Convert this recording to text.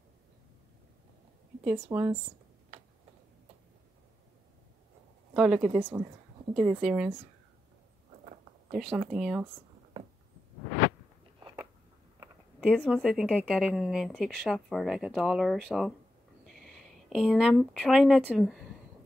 This one's. Oh, look at this one. Look at these earrings. There's something else. These ones I think I got in an antique shop for like $1 or so. And I'm trying not to